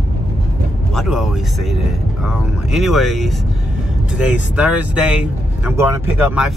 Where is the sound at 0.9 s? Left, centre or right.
Centre.